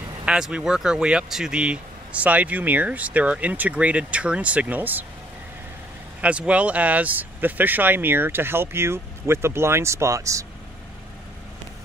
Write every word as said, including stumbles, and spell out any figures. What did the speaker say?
As we work our way up to the side view mirrors, there are integrated turn signals, as well as the fisheye mirror to help you with the blind spots.